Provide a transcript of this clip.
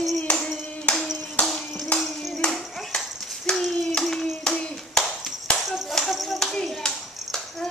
D, D, D, D, D, D, D, D. Up, up, up, up, D.